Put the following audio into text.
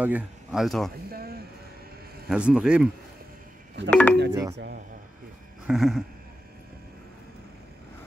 Alter. Ja, das sind doch Reben. Ach, da unten, ja. Okay.